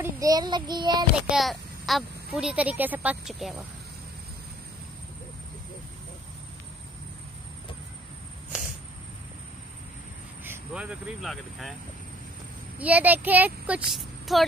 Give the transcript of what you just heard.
थोड़ी देर लगी है लेकिन अब पूरी तरीके से पक चुके हैं वो। करीब ला के दिखाएं। ये देखे कुछ थोड़े।